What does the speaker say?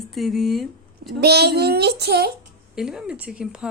Göstereyim. Çok Beynini çek. Elime mi çekeyim?